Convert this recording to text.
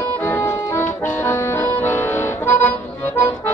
(no speech)